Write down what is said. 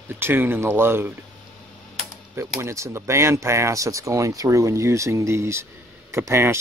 The tune and the load. But when it's in the bandpass, it's going through and using these capacitors.